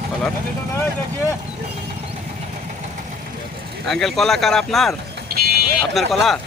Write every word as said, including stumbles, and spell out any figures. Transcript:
কলার। Uncle, কলা কার আপনার? আপনার কলা?